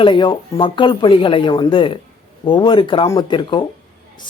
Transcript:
மக்கள் பணிகளையும் வந்து ஒவ்வொரு கிராமத்திற்கும்.